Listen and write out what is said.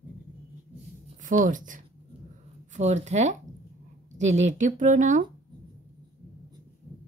Fourth है relative pronoun.